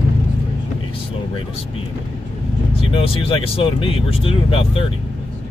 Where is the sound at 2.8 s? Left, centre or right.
Left.